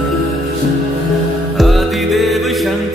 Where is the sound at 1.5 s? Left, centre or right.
Centre.